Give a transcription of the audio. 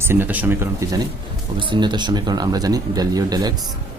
অবিচ্ছিন্নতার সমীকরণ কি জানি? অবিচ্ছিন্নতার সমীকরণ আমরা জানি del you del x.